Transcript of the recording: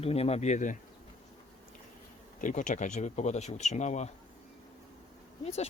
Nie ma biedy. Tylko czekać, żeby pogoda się utrzymała. I coś.